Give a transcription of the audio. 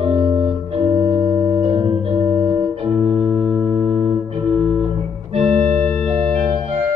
(no speech)